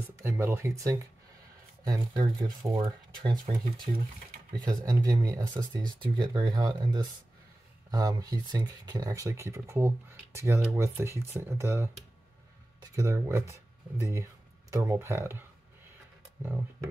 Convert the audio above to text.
A metal heatsink, and very good for transferring heat to, because NVMe SSDs do get very hot, and this heatsink can actually keep it cool together with the thermal pad. Now you